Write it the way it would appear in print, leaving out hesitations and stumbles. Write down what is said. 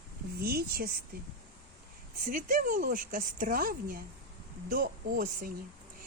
Вічасти. Цвіте волошка з травня до осені.